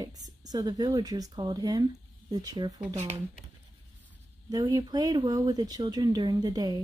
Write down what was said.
So the villagers called him the cheerful dog. Though he played well with the children during the day,